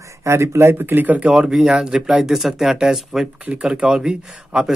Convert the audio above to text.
यहाँ रिप्लाई पे क्लिक करके और भी यहाँ रिप्लाई दे सकते हैं, अटैच पे क्लिक करके और भी आप।